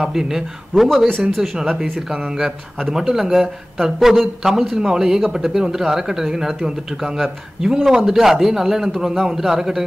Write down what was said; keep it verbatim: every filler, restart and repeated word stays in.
அப்படின்னு ரொம்பவே சென்சேஷனலாக பேசியிருக்காங்க. அது மட்டும் இல்லைங்க, தற்போது தமிழ் சினிமாவில் ஏகப்பட்ட பேர் வந்துட்டு அறக்கட்டளைகள் நடத்தி வந்துட்டு இருக்காங்க. இவங்களும் வந்துட்டு அதே நல்ல எண்ணத்துடன் தான் வந்துட்டு அறக்கட்டளை.